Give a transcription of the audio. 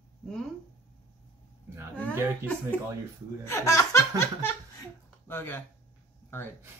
Hmm? No, didn't Garrick used to make all your food at first? Okay. All right.